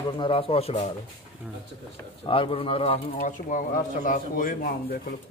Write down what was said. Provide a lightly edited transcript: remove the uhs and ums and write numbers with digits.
Birini arasi ochiladi. Har birini arasini ochib, archalar qo'yib, mana bunday qilib.